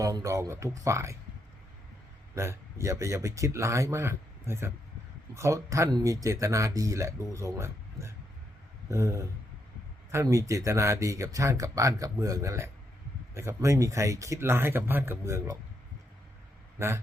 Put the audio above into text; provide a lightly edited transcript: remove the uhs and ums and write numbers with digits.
องดองกับทุกฝ่าย นะอย่าไปคิดร้ายมากนะครับ เขาท่านมีเจตนาดีแหละดูทรงแล้วนะ เออ ท่านมีเจตนาดีกับชาติกับบ้านกับเมืองนั่นแหละ นะครับ ไม่มีใครคิดร้ายกับบ้านกับเมืองหรอก นะ